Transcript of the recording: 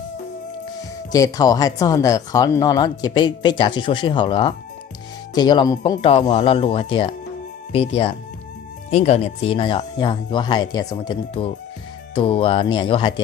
Ces thaum hais txog ntawm qhov no no ces peb cav tsis tshua sib haum lawm. Ces yuav los mus poob rau lo lus hais tias, piv tias ib nkawm niam txiv no yom, yog yuav hais tias xws mus tias tus niam yuav hais tias.